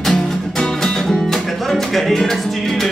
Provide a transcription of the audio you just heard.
В котором дикари растили.